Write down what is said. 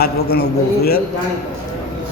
હાથ વગરનો ઊભો છું યાર. જાણીતો.